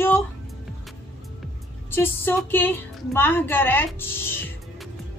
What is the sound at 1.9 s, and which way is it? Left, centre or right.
Speech, centre.